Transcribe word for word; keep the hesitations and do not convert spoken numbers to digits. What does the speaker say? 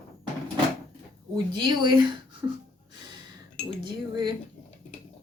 Уділи. Уділи.